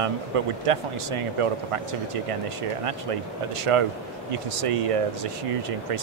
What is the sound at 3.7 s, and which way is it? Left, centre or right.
Speech, right.